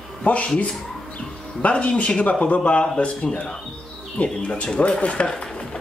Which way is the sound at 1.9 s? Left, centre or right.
Left.